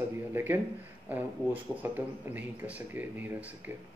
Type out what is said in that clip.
दिया, लेकिन वो उसको ख़त्म नहीं कर सके, नहीं रख सके।